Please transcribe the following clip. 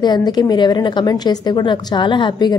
అందుకే మీరు ఎవరైనా కమెంట్ చేస్తే కూడా నాకు చాలా హ్యాపీగా.